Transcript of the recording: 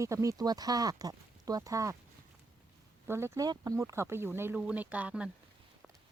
นี่ก็มีตัวทากอะตัวทาก ตัวเล็กๆ มันมุดเข้าไปอยู่ในรูในกลางนั่น